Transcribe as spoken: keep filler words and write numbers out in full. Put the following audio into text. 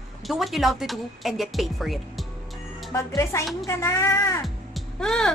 Do what you love to do and get paid for it. Mag-resign ka na! Ah!